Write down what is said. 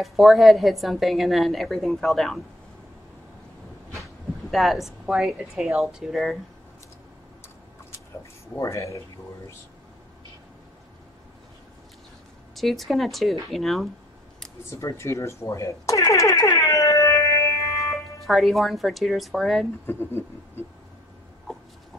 Forehead hit something and then everything fell down. That is quite a tale, Tooter. A forehead of yours. Toot's gonna toot, you know? This is for Tooter's forehead. Party horn for Tooter's forehead.